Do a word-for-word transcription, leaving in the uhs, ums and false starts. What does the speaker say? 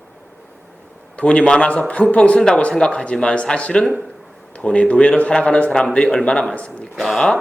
돈이 많아서 펑펑 쓴다고 생각하지만 사실은 돈의 노예로 살아가는 사람들이 얼마나 많습니까?